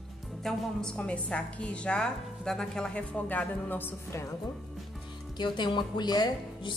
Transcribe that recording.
Então vamos começar aqui já dando aquela refogada no nosso frango. Que eu tenho uma colher de